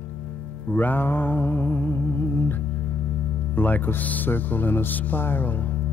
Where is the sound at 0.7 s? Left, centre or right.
Left.